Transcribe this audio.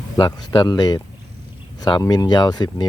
หลักสแตนเลส 3 มิลยาว 10 นิ้ว